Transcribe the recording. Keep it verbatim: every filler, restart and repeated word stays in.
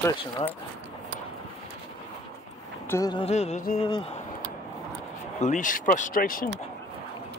Frustration, right? Du-du-du-du-du. Leash frustration.